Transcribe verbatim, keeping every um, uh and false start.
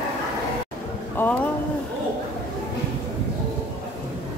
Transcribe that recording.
Oh.